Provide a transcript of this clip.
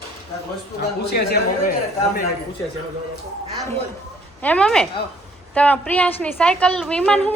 કાંઈક વસ્તુ કાંઈક પૂછે છે મમ્મી, પૂછે છે એનો જવાબ આપો. હે મમ્મી, તમે પ્રિયાંશની સાયકલ વિમાન.